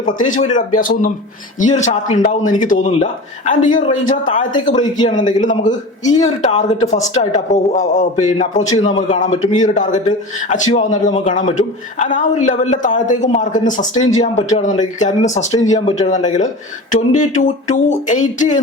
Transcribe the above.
പ്രത്യേകിച്ച് വലിയൊരു അഭ്യാസമൊന്നും ഈ ഒരു ചാർട്ടിൽ ഉണ്ടാവുമെന്ന് എനിക്ക് തോന്നുന്നില്ല. ആൻഡ് ഈ ഒരു റേഞ്ചിനെ താഴത്തേക്ക് ബ്രേക്ക് ചെയ്യുകയാണെന്നുണ്ടെങ്കിൽ നമുക്ക് ഈ ഒരു ടാർഗറ്റ് ഫസ്റ്റ് ആയിട്ട് അപ്രോച്ച് ചെയ്യുന്ന നമുക്ക് കാണാൻ പറ്റും. ഈ ഒരു ടാർഗറ്റ് അച്ചീവ് ആവുന്നതായിട്ട് നമുക്ക് കാണാൻ പറ്റും. ആൻഡ് ആ ഒരു ലെവലിലെ താഴത്തേക്കും മാർക്കറ്റിന് സസ്റ്റെയിൻ ചെയ്യാൻ പറ്റുകയാണെന്നുണ്ടെങ്കിൽ, ക്യാൻഡിലിന് സസ്റ്റെയിൻ ചെയ്യാൻ പറ്റുകയാണെന്നുണ്ടെങ്കിൽ 22,280.